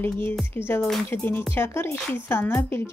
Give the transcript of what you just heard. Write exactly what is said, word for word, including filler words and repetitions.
Güzel oyuncu Deniz Çakır, iş insanı Bilge.